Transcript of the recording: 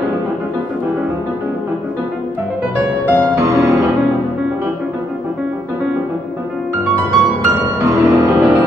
(no speech)